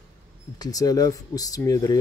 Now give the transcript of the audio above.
ب 3600 ريال.